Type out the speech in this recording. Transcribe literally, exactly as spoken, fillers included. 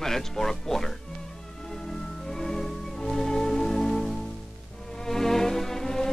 Minutes for a quarter.